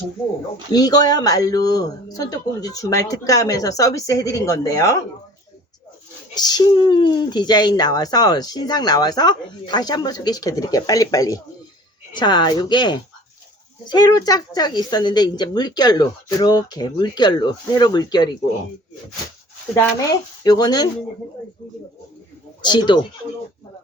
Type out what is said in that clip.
이거야말로 손톱공주 주말 특가하면서 서비스 해드린 건데요. 신 디자인 나와서 신상 나와서 다시 한번 소개시켜 드릴게요. 빨리빨리. 자, 요게 세로 짝짝 있었는데 이제 물결로 이렇게 물결로 세로 물결이고, 그 다음에 요거는 지도.